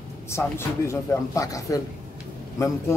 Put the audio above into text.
Sa misye bezwen fè a, m pa ka fè l. Men m konnen.